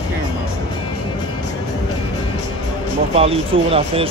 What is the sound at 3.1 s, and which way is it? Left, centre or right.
Speech, centre.